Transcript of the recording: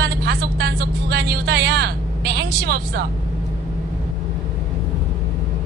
과속 단속 구간이우다 양. 맹심 없어.